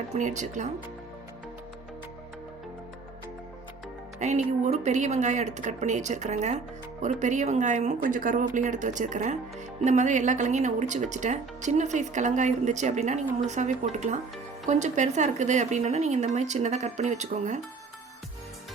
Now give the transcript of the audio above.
Cut பண்ணி வச்சுக்கலாம். நான் இன்றைக்கி ஒரு பெரிய வெங்காயம் எடுத்து கட் பண்ணி வச்சுருக்கிறேங்க. ஒரு பெரிய வெங்காயமும் கொஞ்சம் கருவேப்பிலையும் எடுத்து வச்சுருக்கிறேன். இந்த மாதிரி எல்லா கிழங்கையும் நான் உரித்து வச்சுட்டேன். சின்ன சைஸ் கிழங்காக இருந்துச்சு அப்படின்னா நீங்கள் முழுசாகவே போட்டுக்கலாம். கொஞ்சம் பெருசாக இருக்குது அப்படின்னா நீங்கள் இந்த மாதிரி சின்னதாக கட் பண்ணி வச்சுக்கோங்க.